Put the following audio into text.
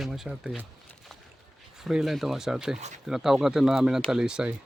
Mga diskarte yun. Free line ito mga diskarte. Tinatawag natin namin ng talisay.